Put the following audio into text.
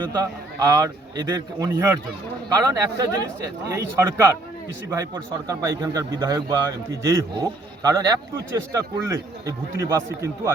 আর এদের অনীহার জন্য। কারণ একটা জিনিস, এই সরকার, কৃষি ভাইপোর সরকার বা এখানকার বিধায়ক বা এমপি যেই হোক, কারণ একটু চেষ্টা করলে এই ভূতনিবাসী কিন্তু।